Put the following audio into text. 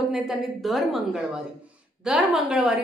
नाही त्यांनी दर मंगळवारी.